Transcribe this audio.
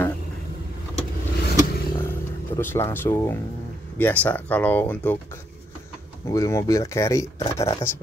Terus langsung biasa kalau untuk mobil-mobil carry rata-rata.